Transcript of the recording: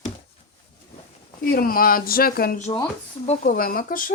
Фірма Jack Jones з боковими.